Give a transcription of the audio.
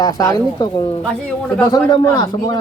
Sa akin ito kung Kasi yung ibang sanda muna, subukan.